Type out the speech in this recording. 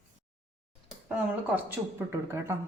അപ്പോൾ നമ്മൾ കുറച്ച് ഉപ്പിട്ട് കൊടുക്കുക കേട്ടോ.